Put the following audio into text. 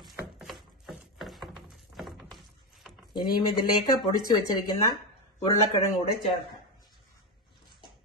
ഇനിയും ഇതിലേക്ക് പൊടിച്ചു വെച്ചിരിക്കുന്ന ഉരുളക്കിഴങ്ങ് കൂടെ ചേർക്കാം.